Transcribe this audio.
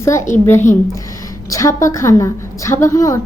ইব্রাহিম। ছাপাখানা। ছাপাখানা।